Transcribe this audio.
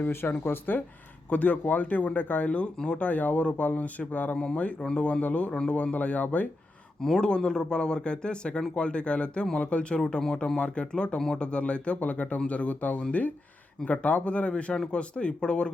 విషయానికి వస్తే కొద్దిగా క్వాలిటీ ఉండే కాయలు 150 రూపాయల నుంచి ప్రారంభమై 200, 250, 300 రూపాయల వరకు అయితే సెకండ్ క్వాలిటీ కాయలు అయితే మొలకల చెరువు టమోటా మార్కెట్లో టమోటా ధరలు అయితే పలకటం జరుగుతూ ఉంది. ఇంకా టాప్ ధర విషయానికి వస్తే ఇప్పటి వరకు.